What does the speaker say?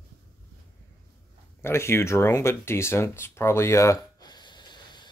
Not a huge room, but decent. It's probably